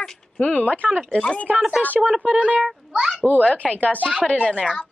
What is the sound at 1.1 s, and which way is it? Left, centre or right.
Speech, left.